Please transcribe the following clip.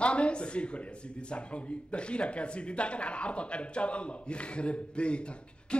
خامس؟ دخيلكم يا سيدي سامحوني، دخيلك يا سيدي، داخل على عرضك أنا مشان الله. يخرب بيتك.